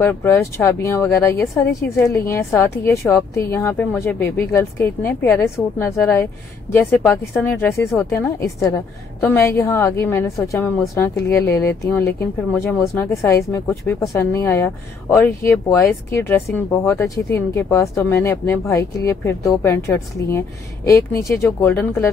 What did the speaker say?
पर ब्रश, छाबियाँ वगैरह ये सारी चीज़ें ली हैं। साथ ही ये शॉप थी, यहाँ पे मुझे बेबी गर्ल्स के इतने प्यारे सूट नज़र आए, जैसे पाकिस्तानी ड्रेसेस होते हैं ना इस तरह। तो मैं यहाँ आ गई, मैंने सोचा मैं मुज़ना के लिए ले लेती हूँ, लेकिन फिर मुझे मुज़ना के साइज़ में कुछ भी पसंद नहीं आया। और ये बॉयज़ की ड्रेसिंग बहुत अच्छी थी इनके पास, तो मैंने अपने भाई के लिए फिर 2 पैंट शर्ट्स लिए हैं, एक नीचे जो गोल्डन कलर।